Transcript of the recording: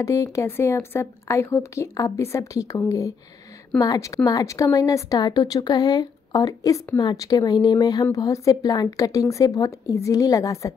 कैसे हैं आप सब? I hope कि आप भी सब ठीक होंगे। मार्च का महीना स्टार्ट हो चुका है और इस मार्च के महीने में हम बहुत से प्लांट कटिंग से बहुत इजीली लगा सकते।